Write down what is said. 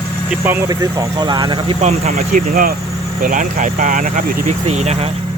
พี่ป้อมก็ไปซื้อของเข้าร้านนะครับพี่ป้อมทำอาชีพหนึ่งก็เปิดร้านขายปลานะครับ อยู่ที่บิ๊กซีนะฮะ